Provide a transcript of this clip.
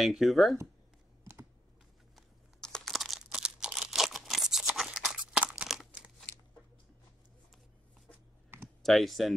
Vancouver. Tyson.